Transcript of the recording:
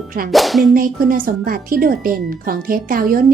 ครั้งหนึ่งในคุณสมบัติที่โดดเด่นของเทปกาวย่น